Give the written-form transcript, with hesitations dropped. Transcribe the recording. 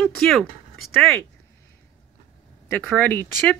Thank you. Stay. The Karate Chip.